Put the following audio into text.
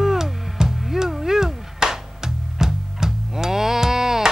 You.